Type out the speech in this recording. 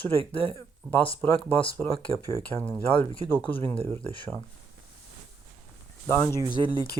Sürekli bas bırak bas bırak yapıyor kendince. Halbuki 9000 devirde şu an. Daha önce 152.